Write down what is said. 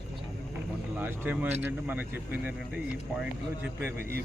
మొన్న last time ఏంటంటే మనకు చెప్పింది ఏంటంటే ఈ పాయింట్లో చెప్పారు ఈ.